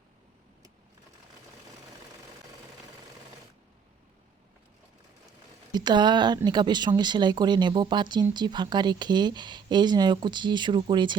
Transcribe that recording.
ফিতা নেকাবের সঙ্গে সেলাই করে নেব। 5 ইঞ্চি ফাঁকা রেখে এই কুচি শুরু করেছি।